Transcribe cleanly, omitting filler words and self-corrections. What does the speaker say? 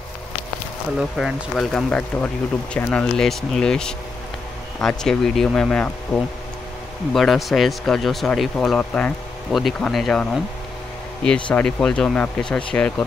Hello friends, welcome back to our YouTube channel Lace Nilesh. आज के video में मैं आपको बड़ा साइज़ का जो साड़ी फॉल आता है वो दिखाने जा रहा हूँ। ये साड़ी फॉल जो मैं आपके साथ शेयर करूँ।